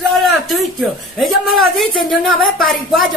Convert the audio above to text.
Solo sitio. Ellos me lo dicen de una vez, pariguayo.